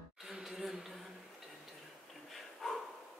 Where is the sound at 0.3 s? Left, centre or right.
Centre.